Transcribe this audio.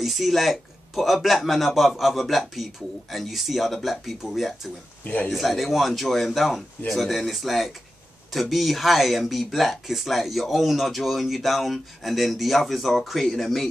You see, like, put a black man above other black people and you see how the black people react to him. It's like they want to draw him down. So then it's like, to be high and be black, it's like your own are drawing you down, and then the others are creating a